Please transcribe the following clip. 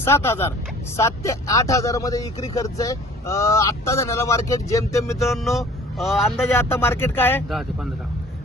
7,000, 7 ते 8 हजार मध्ये इकरी खर्च आहे. आत्ता धण्याला मार्केट जेमतेम मित्रांनो. अंदाजे आता मार्केट काय आहे? 10 ते 15.